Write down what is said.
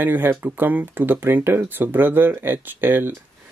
And you have to come to the printer. So Brother HL.